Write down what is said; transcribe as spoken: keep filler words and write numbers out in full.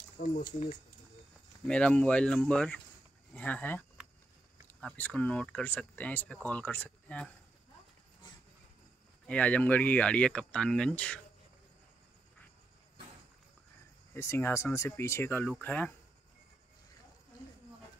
मेरा mobile number यहाँ है, आप इसको नोट कर सकते हैं, इस पर कॉल कर सकते हैं। ये आजमगढ़ की गाड़ी है, कप्तानगंज। इस सिंहासन से पीछे का लुक है।